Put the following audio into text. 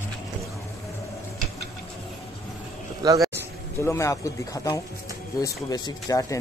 तो फिलहाल गाइस चलो मैं आपको दिखाता हूँ जो इसको बेसिक चार्ट।